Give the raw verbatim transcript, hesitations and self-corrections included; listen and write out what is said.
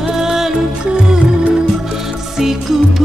Si.